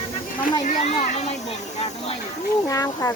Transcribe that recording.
หน่อไม้เลี้ยงน้องหน่อไม้บ่งจ้าหน่อไม้ อู้งามค่ะ